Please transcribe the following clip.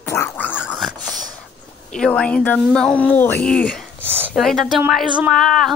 Eu ainda não morri. Eu ainda tenho mais uma arma.